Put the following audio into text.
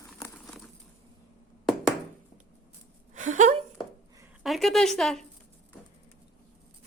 Arkadaşlar.